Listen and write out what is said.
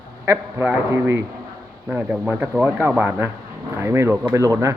แอปพลายทีวี น่าจะประมาณสัก109 บาทนะใครไม่โหลดก็ไปโหลดนะ